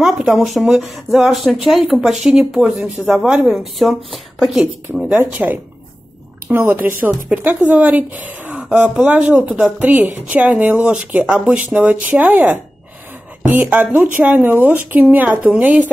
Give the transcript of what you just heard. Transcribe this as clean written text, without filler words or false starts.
Потому что мы заварочным чайником почти не пользуемся, завариваем все пакетиками, да, чай. Ну вот, решила теперь так заварить. Положила туда 3 чайные ложки обычного чая и 1 чайную ложку мяты. У меня есть